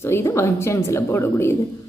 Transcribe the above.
So இது ஃபங்க்ஷன்ஸில் போடக்கூடியது.